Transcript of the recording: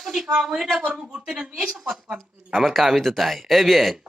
খাওয়াবো, এটা করবো, ঘুরতে নেবো, এইসব কথা কন। আমার কামই তো তাই। এই বিয়েন।